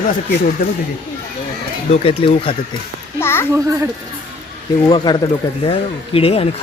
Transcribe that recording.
असं केस ओढतं बघ त्याचे, डोक्यातले ऊ खातात ते. ते उवा काढतात डोक्यातल्या किडे आणि.